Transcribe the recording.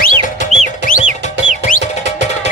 (no speech)